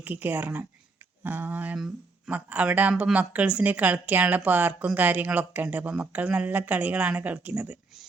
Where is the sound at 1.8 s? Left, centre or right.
Centre.